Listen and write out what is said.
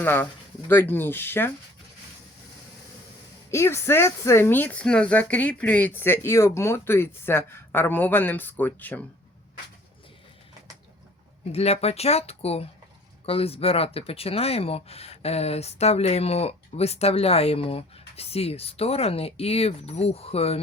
До дніща. І все це міцно закріплюється і обмотується армованим скотчем. Для початку, коли збирати починаємо, виставляємо всі сторони і в двох